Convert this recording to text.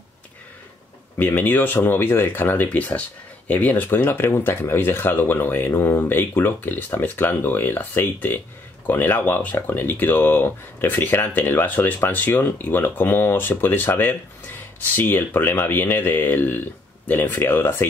Bienvenidos a un nuevo vídeo del canal de piezas. Bien, respondo una pregunta que me habéis dejado, bueno, en un vehículo que le está mezclando el aceite con el agua, o sea, con el líquido refrigerante en el vaso de expansión, y bueno, cómo se puede saber si el problema viene del enfriador de aceite.